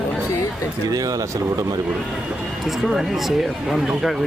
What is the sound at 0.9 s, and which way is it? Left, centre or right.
Speech, right.